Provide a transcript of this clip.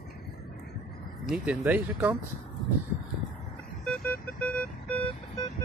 Niet in deze kant.